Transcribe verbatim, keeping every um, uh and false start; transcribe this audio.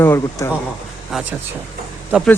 ব্যবহার করতে হবে। হ্যাঁ। আচ্ছা আচ্ছা, তো আপনি।